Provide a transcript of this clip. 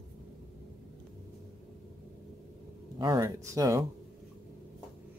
Alright, so.